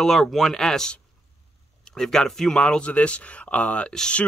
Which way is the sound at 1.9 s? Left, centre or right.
Centre.